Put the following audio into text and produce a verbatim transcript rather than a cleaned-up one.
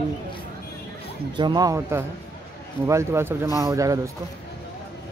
जमा होता है, मोबाइल तोबाइल सब जमा हो जाएगा दोस्तों।